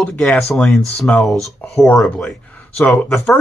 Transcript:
Gasoline smells horribly. So the first